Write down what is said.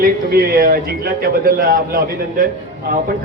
तुम्ही जिंकलात त्याबद्दल आपलं अभिनंदन. पण.